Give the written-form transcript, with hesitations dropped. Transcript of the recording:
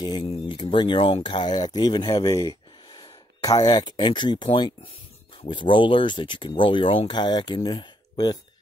You can bring your own kayak. They even have a kayak entry point with rollers that you can roll your own kayak in with.